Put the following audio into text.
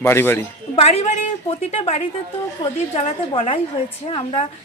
বাড়ি বাড়ি বাড়ি বাড়ি প্রতিটা বাড়িতে তো প্রদীপ জ্বালাতে বলাই হয়েছে। আমরা।